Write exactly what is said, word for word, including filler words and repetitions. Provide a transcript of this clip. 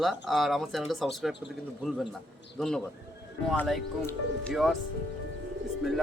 আর আমার চ্যানেলটা সাবস্ক্রাইব করতে কিন্তু ভুলবেন না। ধন্যবাদ। আলাইকুম ভিউয়ার্স, বিসমিল্লাহ।